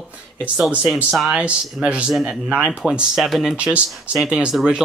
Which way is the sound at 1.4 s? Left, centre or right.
Centre.